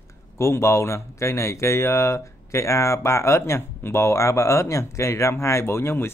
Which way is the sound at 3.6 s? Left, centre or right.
Left.